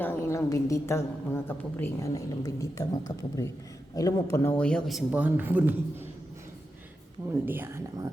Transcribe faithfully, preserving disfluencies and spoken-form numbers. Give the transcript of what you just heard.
Ang ilang bindita, mga kapobre, nga na ilang bindita, mga kapobre. Ay mo panaway ha kay simbahan na ba ni. Diha ana, mga.